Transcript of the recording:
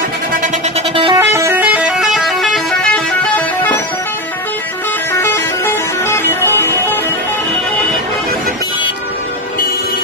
(no speech)